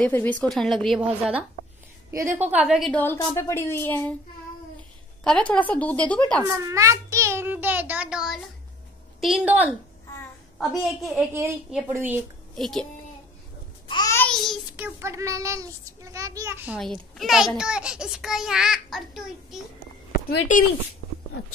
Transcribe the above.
फिर भी इसको ठंड लग रही है बहुत ज्यादा। ये देखो काव्या की डॉल कहाँ पे पड़ी हुई है। काव्या थोड़ा सा दूध दे दूं बेटा? मम्मा तीन दे दो डॉल। तीन डॉल? हाँ। अभी एक ये पड़ी हुई, एक इसके ऊपर मैंने लिपस्टिक लगा दिया। हाँ ये नहीं तो इसको यहाँ और ट्वीटी भी।